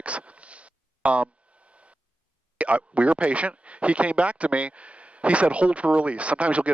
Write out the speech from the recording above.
We were patient. He came back to me. He said, hold for release. Sometimes you'll get